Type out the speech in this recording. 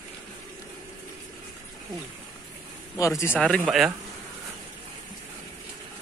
Harus disaring, Pak ya.